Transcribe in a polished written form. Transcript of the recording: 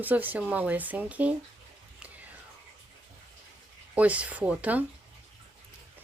Зовсім малесенький. Ось фото.